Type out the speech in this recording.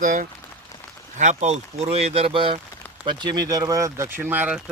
हा पाऊस पूर्व विदर्भ, पश्चिम विदर्भ, दक्षिण महाराष्ट्र.